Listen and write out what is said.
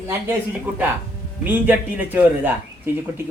നല്ല ശുചിക്കുട്ട മീൻ ചട്ടിയിലെ ചോറ് ഇതാ ശുചിക്കുട്ടിക്ക്.